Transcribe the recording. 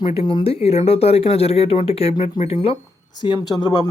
Meeting ఉంది. ఈ 2వ తారీఖున జరిగేటువంటి కేబినెట్ మీటింగ్లో సీఎం చంద్రబాబు.